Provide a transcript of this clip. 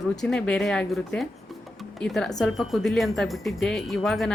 ರುಚಿನೇ ಬೇರೆ ಆಗಿರುತ್ತೆ. ಈ ಥರ ಸ್ವಲ್ಪ ಕುದಿಲಿ ಅಂತ ಬಿಟ್ಟಿದ್ದೆ. ಇವಾಗ.